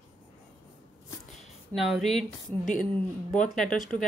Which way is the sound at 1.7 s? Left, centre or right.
Centre.